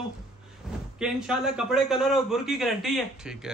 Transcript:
कि इंशाल्लाह कपड़े कलर और बुर की गारंटी है। ठीक है।